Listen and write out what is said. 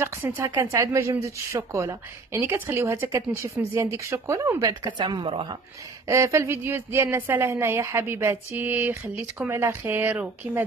قسمتها كانت عاد ما جمدت الشوكولا، يعني كتخليوها حتى كتنشف مزيان ديك الشوكولا ومن بعد كتعمروها. فالفيديو ديالنا سالا هنايا حبيباتي، خليتكم على خير وكما.